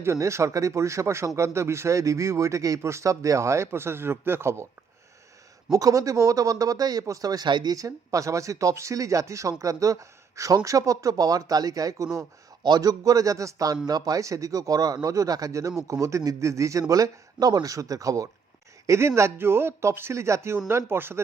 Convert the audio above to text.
জন্য সরকারি পরিষেবা সংক্রান্ত বিষয়ে রিভিউ বৈঠকে এই প্রস্তাব দেওয়া হয়, প্রশাসনিক সূত্রে খবর। মুখ্যমন্ত্রী মমতা বন্দ্যোপাধ্যায় এই প্রস্তাবে সায় দিয়েছেন। পাশাপাশি তফসিলি জাতি সংক্রান্ত শংসাপত্র পাওয়ার তালিকায় কোনো অযোগ্যরা যাতে স্থান না পায় সেদিকেও কড়া নজর রাখার জন্য মুখ্যমন্ত্রী নির্দেশ দিয়েছেন বলে নবান্ন সূত্রের খবর। এদিন রাজ্য তফসিলি জাতি উন্নয়ন পর্ষদের।